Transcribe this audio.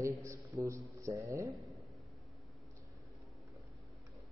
X plus c.